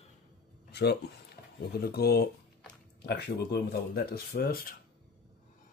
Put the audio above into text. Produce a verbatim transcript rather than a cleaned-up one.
So we're gonna go, actually we're going with our lettuce first.